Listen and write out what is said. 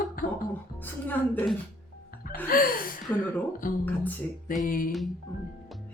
숙련된 분으로 같이. 네.